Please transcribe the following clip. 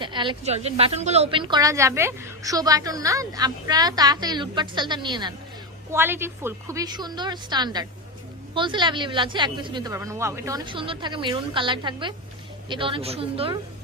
Alex georgette বাটনগুলো open করা যাবে, show button না। আপনারা তাড়াতাড়ি লুটপাট সেলটা নিয়ে নেন। কোয়ালিটি ফুল, খুবই সুন্দর, standard. Wholesale available আছে, এক পিস নিতে পারবেন। ওয়াও, এটা অনেক সুন্দর থাকে, মেরুন কালার থাকবে, এটা অনেক সুন্দর।